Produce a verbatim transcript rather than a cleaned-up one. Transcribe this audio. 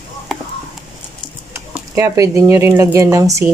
Kaya pwede nyo rin lagyan ng